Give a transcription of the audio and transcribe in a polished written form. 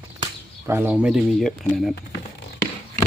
ปลาเราไม่ได้มีเยอะขนาดนั้น